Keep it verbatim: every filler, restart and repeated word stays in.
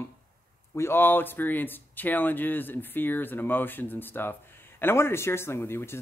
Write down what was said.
We all experience challenges and fears and emotions and stuff. And I wanted to share something with you, which is